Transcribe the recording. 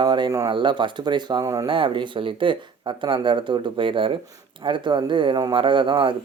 வரையணும், நல்லா first prize வாங்கணுன்னே அப்படின்னு சொல்லிட்டு ரத்னம் அந்த இடத்த விட்டு போயிடுறாரு. அடுத்து வந்து நம்ம மரகதம் அதுக்கு.